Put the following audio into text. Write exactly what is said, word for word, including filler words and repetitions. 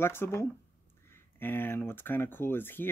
Flexible. And what's kinda cool is here.